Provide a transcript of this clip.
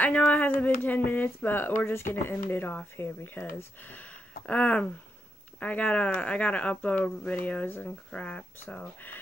I know it hasn't been 10 minutes, but we're just gonna end it off here because I gotta upload videos and crap, so.